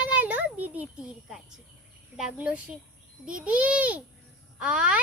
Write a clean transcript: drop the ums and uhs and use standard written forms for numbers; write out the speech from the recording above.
গেল দিদিটির কাছে, ডাকলো সে, দিদি আয়।